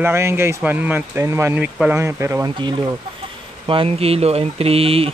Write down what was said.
Malaki yan guys, 1 month and 1 week pa lang yan, pero 1 kilo. 1 kilo and 3.